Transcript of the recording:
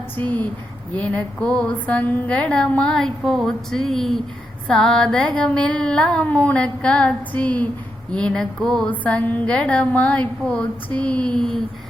எனக்கோ சங்கடமாய் போச்சு. சாதகமெல்லாம் உனக்காச்சி, எனக்கோ சங்கடமாய் போச்சு.